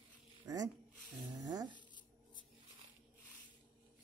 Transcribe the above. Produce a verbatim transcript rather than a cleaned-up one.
Right? Uh-huh.